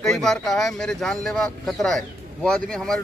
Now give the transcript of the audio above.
कई बार कहा है मेरे जानलेवा खतरा है, वो आदमी हमारे।